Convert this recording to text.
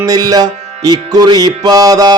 ഇക്കുറി ഇപ്പാതാ.